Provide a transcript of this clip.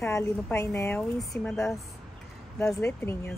Ali no painel em cima das letrinhas.